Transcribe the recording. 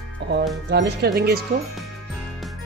और गार्निश कर देंगे इसको।